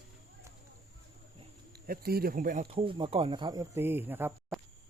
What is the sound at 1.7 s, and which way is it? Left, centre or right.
Speech, right.